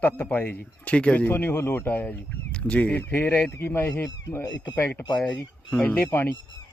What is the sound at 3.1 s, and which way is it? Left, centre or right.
A man's voice, left.